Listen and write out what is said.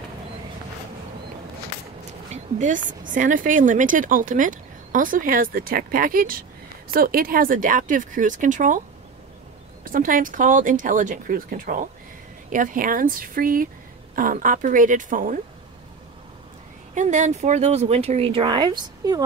This Santa Fe Limited Ultimate also has the tech package, so it has adaptive cruise control, sometimes called intelligent cruise control. You have hands-free operated phone. And then for those wintry drives, you